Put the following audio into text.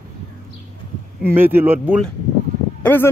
M mete lòt boul. Ebyen.